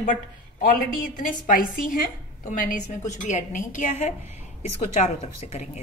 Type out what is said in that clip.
But already इतने spicy हैं तो मैंने इसमें कुछ भी ऐड नहीं किया है। इसको चारों तरफ से करेंगे।